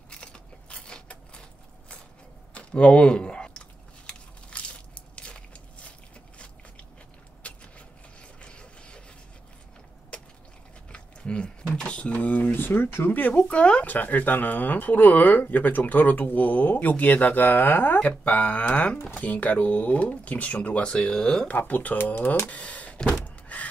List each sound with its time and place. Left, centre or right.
0.1 s mechanisms: left
2.5 s chewing: left
5.9 s biting: left
7.4 s vehicle: left
8.2 s printer: left
10.9 s a sound: centre; by 13.1 s left
13.3 s speech: left
13.9 s speech: left
17.9 s speech: left
21.5 s speech: left
21.9 s speech: left
22.5 s speech: left
23.2 s door: left